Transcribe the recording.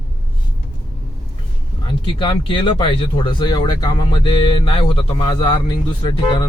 आणखी काम केलं पाहिजे थोडंसं, एवढ्या कामामध्ये नाही होत. आता माझं अर्निंग दुसऱ्या ठिकाणी.